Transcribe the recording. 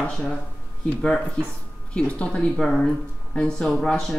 Russia. He was totally burned, and so Russia.